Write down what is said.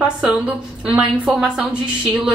Passando uma informação de estilo.